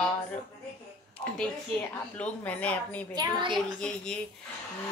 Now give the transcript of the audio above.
और देखिए आप लोग, मैंने अपनी बेटी के लिए ये।